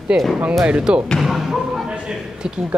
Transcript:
って考えると、敵が。